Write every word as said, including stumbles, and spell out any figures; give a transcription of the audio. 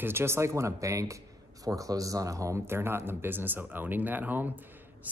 Because just like when a bank forecloses on a home, they're not in the business of owning that home.